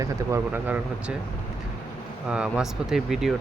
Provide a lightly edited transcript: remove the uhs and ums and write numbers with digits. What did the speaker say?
দেখাতে পারবো না, কারণ হচ্ছে মাঝপথে ভিডিও।